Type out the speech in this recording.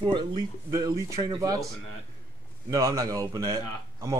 For the Elite Trainer box. Open that. No, I'm not gonna open that. Nah. I'm gonna